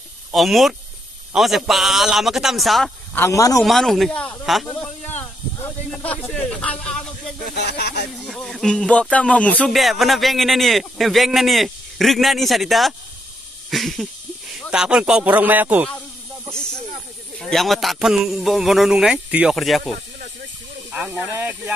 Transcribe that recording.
Omur, amo se pa lama ketam sa, ang mano, mano hwnwi. Ha? Bo tamo musuk de, bono beng nani, beng nani, rwk nani sarita. Takphon Kokborok maya ko. Yang o takphon bono nungnai, twi okhor jaya ko. Ang onek.